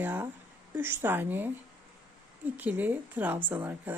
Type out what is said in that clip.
3 tane ikili trabzan arkadaşlar.